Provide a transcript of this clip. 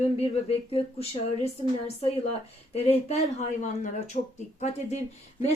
Bir bebek, gökkuşağı, resimler, sayılar ve rehber hayvanlara çok dikkat edin.